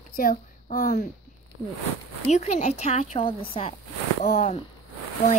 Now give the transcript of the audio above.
So, you can attach all the set, like.